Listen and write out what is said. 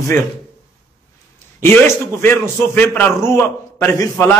Governo. E este governo só vem para a rua para vir falar.